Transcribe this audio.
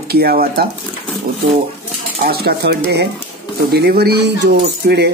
किया हुआ था, वो तो आज का थर्ड डे है। तो डिलीवरी जो स्पीड है।